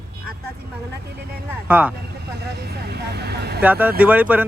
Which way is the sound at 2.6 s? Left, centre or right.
Right.